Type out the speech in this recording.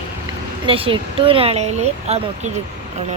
എന്റെ ഷിട്ടൂനാണെങ്കിൽ അത് നോക്കി ആണ്.